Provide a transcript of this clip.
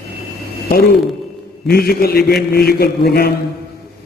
अरू musical event, musical programme.